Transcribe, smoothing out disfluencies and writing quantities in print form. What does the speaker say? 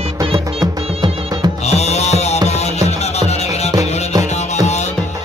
वाह वाह, मुअज़्ज़िज़ मेहमानान गिरामी घोड़े।